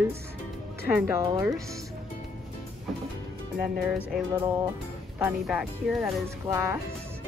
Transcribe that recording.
Is $10. And then there's a little bunny back here that is glass.